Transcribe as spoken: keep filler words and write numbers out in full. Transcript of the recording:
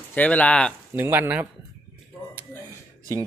ใช้เวลาหนึ่งวันนะครับ สิ่ง